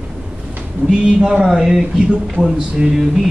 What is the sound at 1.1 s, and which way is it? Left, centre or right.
Speech, centre.